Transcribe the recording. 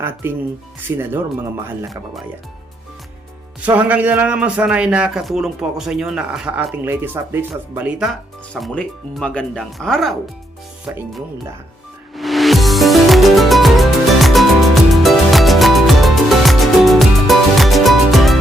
Ating senador, mga mahal na kababayan. So hanggang dito lang naman, sana ay nakatulong po ako sa inyo na sa ating latest updates at balita. Sa muli, magandang araw sa inyong lahat.